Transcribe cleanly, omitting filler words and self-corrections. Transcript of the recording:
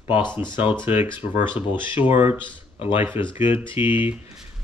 Boston Celtics reversible shorts, a Life is Good tee.